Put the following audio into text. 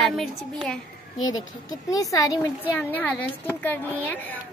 मिर्च भी है। ये देखिए कितनी सारी मिर्चें हमने हार्वेस्टिंग कर ली है।